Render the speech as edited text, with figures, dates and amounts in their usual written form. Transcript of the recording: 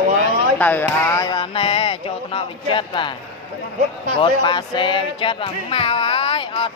ទៅហើយបាទណែចូលថ្នាក់វិចិត្របាទវត្តប៉ាសេវិចិត្របាទមកហើយអត់។